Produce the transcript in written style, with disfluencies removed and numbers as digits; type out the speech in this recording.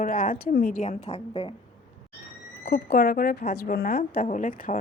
আঁচ মিডিয়াম থাকবে। খুব কড়া করে ভাজবো না, তাহলে খাওয়ার।